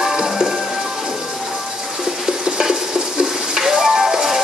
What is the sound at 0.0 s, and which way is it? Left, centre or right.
Music, centre.